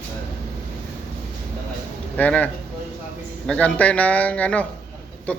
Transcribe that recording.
Ayan na. Nagantay ng ano,